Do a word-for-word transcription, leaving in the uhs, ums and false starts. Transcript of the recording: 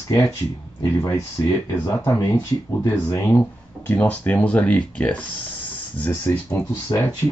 Sketch, ele vai ser exatamente o desenho que nós temos ali, que é dezesseis ponto sete.